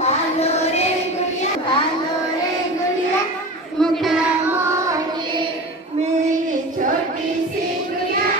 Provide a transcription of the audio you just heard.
कालो रे गुड़िया, कालो रे गुड़िया, मुखड़ा मोड़ ले, मेरी छोटी सी गुड़िया।